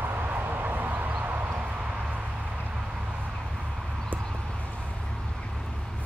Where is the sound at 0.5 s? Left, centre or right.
Right.